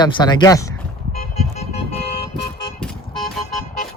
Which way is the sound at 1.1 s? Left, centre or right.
Left.